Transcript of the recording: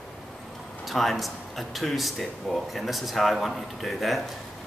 Times a two-step walk, and this is how I want you to do that.